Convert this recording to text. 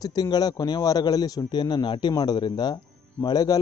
ತಿಂಗಳ ಕೊನೆಯ ವಾರಗಳಲ್ಲಿ ಶುಂಠಿಯನ್ನು ನಾಟಿ ಮಾಡೋದ್ರಿಂದ ಮಳೆಗಾಲ.